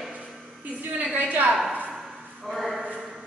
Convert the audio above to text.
He's doing a great job. All right.